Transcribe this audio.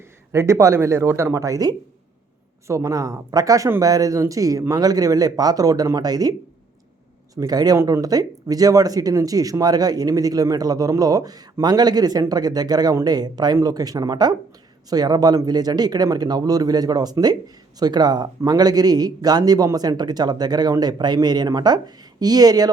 రెడ్డిపాలెం వెళ్ళే రోడ్డు అనమాట ఇది. సో మన ప్రకాశం బ్యారేజ్ నుంచి మంగళగిరి వెళ్ళే పాత రోడ్డు అనమాట ఇది. సో మీకు ఐడియా ఉంటుంటుంది. విజయవాడ సిటీ నుంచి సుమారుగా 8 కిలోమీటర్ల దూరంలో మంగళగిరి సెంటర్కి దగ్గరగా ఉండే ప్రైమ్ లొకేషన్ అనమాట. సో ఎర్రబాలెం విలేజ్ అండి. ఇక్కడే మనకి నవులూరు విలేజ్ కూడా వస్తుంది. సో ఇక్కడ మంగళగిరి గాంధీ బొమ్మ సెంటర్కి చాలా దగ్గరగా ఉండే ప్రైమ్ ఏరియా అనమాట. ఈ ఏరియాలో.